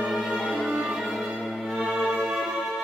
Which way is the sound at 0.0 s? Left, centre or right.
Centre.